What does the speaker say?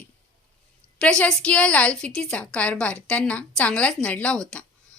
प्रशासकीय लालफितीचा कारभार त्यांना चांगलाच नडला होता.